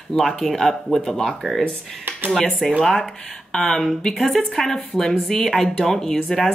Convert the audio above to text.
Locking up with the lockers. The TSA lock, because it's kind of flimsy, I don't use it as